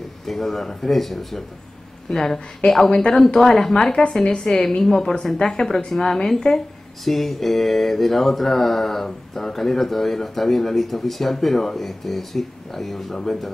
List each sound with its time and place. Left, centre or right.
0.3 s mantra: centre
2.0 s speech: centre
7.1 s mantra: centre